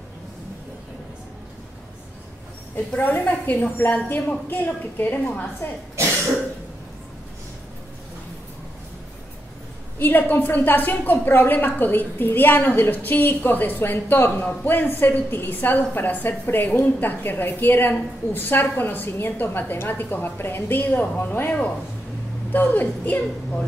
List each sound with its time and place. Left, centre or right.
2.7 s a woman's voice: left
9.9 s a woman's voice: left